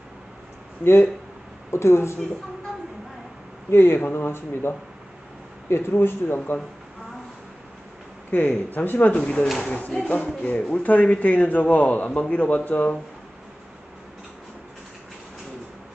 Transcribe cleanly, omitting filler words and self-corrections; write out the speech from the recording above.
예, 어떻게 오셨습니까? 상담 되나요? 예, 가능하십니다. 예, 들어오시죠, 잠깐. 아, 오케이, 잠시만 좀 기다려 주시겠습니까? 예, 울타리 밑에 있는 저거 안방 길어봤죠?